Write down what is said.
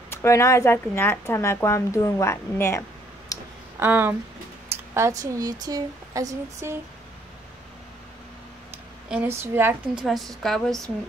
Well, not exactly nap time, like what I'm doing right now. Watching YouTube, as you can see. And it's reacting to my subscribers from